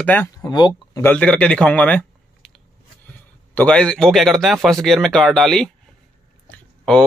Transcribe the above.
हैं वो गलती करके दिखाऊंगा मैं। तो गाइस वो क्या करते हैं, फर्स्ट गियर में कार डाली और।